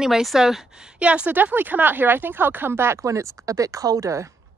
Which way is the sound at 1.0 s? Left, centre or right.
Right.